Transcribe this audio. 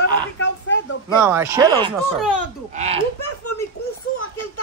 Vai ficar um fedor. Não, é cheiroso, nossa. Misturando o perfume com o suor que ele tá.